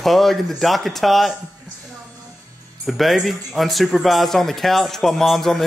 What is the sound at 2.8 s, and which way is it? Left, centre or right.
Speech, centre.